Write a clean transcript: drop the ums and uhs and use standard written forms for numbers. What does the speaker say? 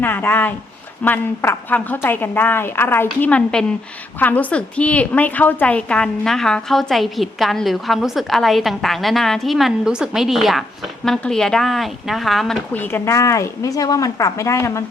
นาได้ มันปรับความเข้าใจกันได้ อะไรที่มันเป็นความรู้สึกที่ไม่เข้าใจกันนะคะ เข้าใจผิดกันหรือความรู้สึกอะไรต่างๆ นานาที่มันรู้สึกไม่ดีอ่ะ มันเคลียร์ได้นะคะ มันคุยกันได้ ไม่ใช่ว่ามันปรับไม่ได้นะมัน